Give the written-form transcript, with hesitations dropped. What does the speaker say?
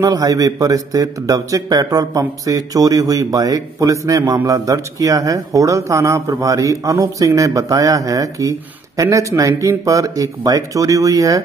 National highway पर स्थित डबचक petrol pump से चोरी हुई बाइक, पुलिस ने मामला दर्ज किया है। होडल थाना प्रभारी अनूप सिंह ने बताया है कि NH 19 पर एक बाइक चोरी हुई है।